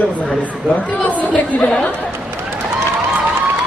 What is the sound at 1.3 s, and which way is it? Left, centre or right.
Speech, left.